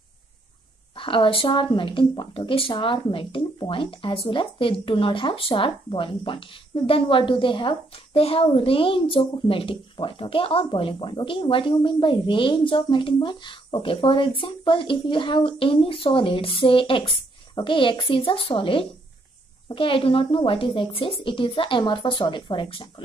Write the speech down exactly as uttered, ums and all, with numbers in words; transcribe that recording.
uh, sharp melting point. Okay, sharp melting point, as well as they do not have sharp boiling point. Then what do they have? They have range of melting point, okay, or boiling point. Okay, what do you mean by range of melting point? Okay, for example, if you have any solid, say X, okay, X is a solid. Okay, I do not know what is X is. It is a amorphous solid, for example.